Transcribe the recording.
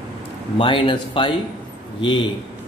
Minus 5a.